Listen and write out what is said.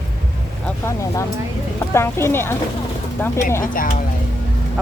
เอาข้าวเหนียวดำเอาตังค์พี่เนี่ยเอาตังค์พี่เนี่ย พี่จะเอาอะไร